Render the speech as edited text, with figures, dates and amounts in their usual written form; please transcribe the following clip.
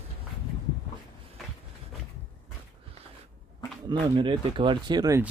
Номер этой квартиры.